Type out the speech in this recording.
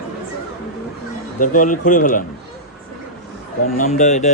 দরকার হলে খুঁড়ে ফেলান, কারণ নামটা এটা।